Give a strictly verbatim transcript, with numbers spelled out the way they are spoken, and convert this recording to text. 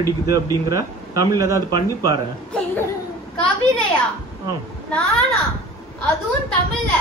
அடிக்குது அப்படிங்கிற தமிழ்ல ஏதாவது பண்ணி பாரு. கவிதையா? ஆ. நானா? அதுவும் தமிழ்ல.